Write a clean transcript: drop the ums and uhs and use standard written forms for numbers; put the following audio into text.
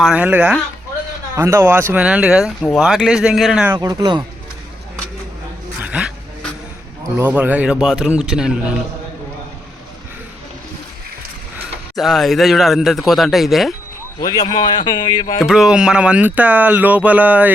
నాయనలుగా అంతా వాసమైన కదా, వాకలేసి దెంగారు నా కొడుకులు. లోపలగా ఇక్కడ బాత్రూమ్ కూర్చున్నాను నేను. ఇదే చూడ, అరుంధతి కోత అంటే ఇదే. ఇప్పుడు మనం అంతా లోపల.